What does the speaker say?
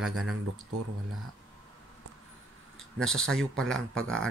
Ng doktor, wala. Nasa sayo pala ang pag.